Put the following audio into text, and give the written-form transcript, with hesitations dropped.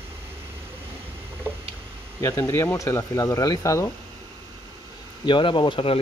Ya tendríamos el afilado realizado y ahora vamos a realizar.